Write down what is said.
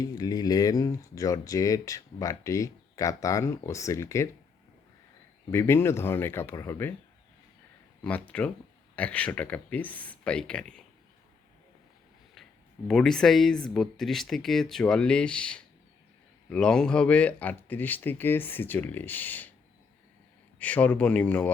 Linen, georgette, batik, কাতান ও সিল্কের বিভিন্ন ধরনের কাপড় হবে, মাত্র 100 টাকা পিস পাইকারি। বডি সাইজ 32 থেকে 44, লং হবে 38 থেকে 46, সর্বনিম্ন।